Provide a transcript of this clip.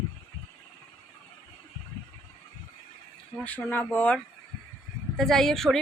আমার সোনা বর। তা যাই হোক, শরীর।